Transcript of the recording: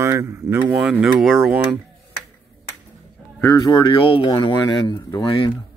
New one, newer one. Here's where the old one went in, Dwayne.